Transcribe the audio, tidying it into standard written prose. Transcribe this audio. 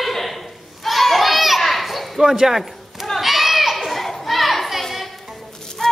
Go on, Jack.